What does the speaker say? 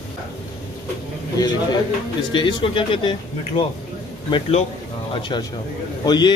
ये देखिए इसको क्या कहते हैं? मेटलॉक। मेटलॉक, अच्छा। और ये।